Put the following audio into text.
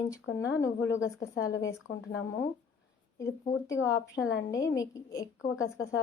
వేయించుకున్న నువ్వులు గసగసాలు వేసుకుంటున్నాము. ఇది పూర్తిగా ఆప్షనల్ అండి. మీకు ఎక్కువ గసగసాలు.